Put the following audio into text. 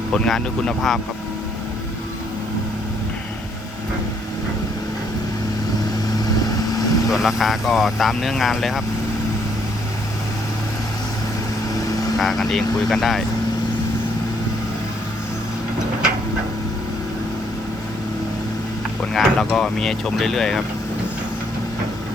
ผลงานด้วยคุณภาพครับ ส่วนราคาก็ตามเนื้องานเลยครับ ราคากันเองคุยกันได้ ผลงานเราก็มีให้ชมเรื่อยๆครับ